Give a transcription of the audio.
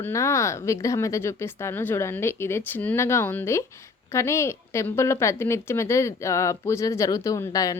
ఉన్న విగ్రహం అయితే చూపిస్తాను చూడండి. ఇదే చిన్నగా ఉంది కానీ టెంపుల్లో ప్రతినిత్యం అయితే పూజలు అయితే జరుగుతూ ఉంటాయి.